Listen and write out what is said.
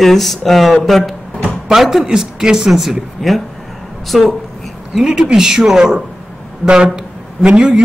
Is that Python is case sensitive. Yeah, so you need to be sure that when you